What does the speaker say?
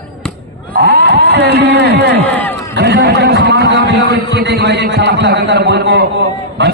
आपके लिए गजब का समाज का बिल्कुल चीते की वजह छलांग लगाकर बॉल को।